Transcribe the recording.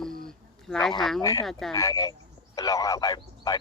หลายหางไหมคะอาจารย์ ลองเอาไป